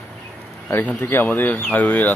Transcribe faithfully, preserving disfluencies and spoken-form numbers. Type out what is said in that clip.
আর এখান থেকে আমাদের হাইওয়ে।